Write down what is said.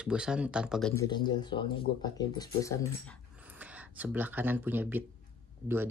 Bosan tanpa ganjel-ganjel, soalnya gue pakai bus-busan sebelah kanan punya Beat 22.